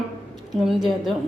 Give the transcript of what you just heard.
Ngem diay.